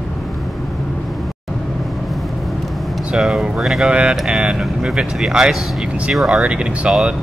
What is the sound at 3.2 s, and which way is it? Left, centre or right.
Speech, centre.